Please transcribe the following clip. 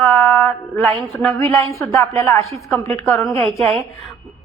Line, नववी लाईनसुद्धा आपल्याला अशीच कंप्लीट करून घ्यायची आहे.